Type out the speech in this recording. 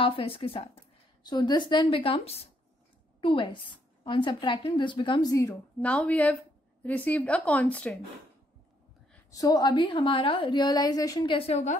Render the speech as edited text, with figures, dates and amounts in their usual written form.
Half S के साथ. So this then becomes 2s. On subtracting, this becomes 0. Now we have received a constant. So अभी हमारा realization कैसे होगा?